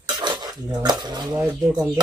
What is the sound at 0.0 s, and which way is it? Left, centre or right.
Cutlery, centre.